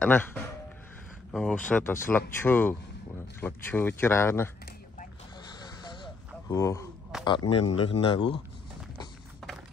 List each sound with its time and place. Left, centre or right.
0.0 s speech: centre
5.6 s a sound: centre
7.2 s speech: centre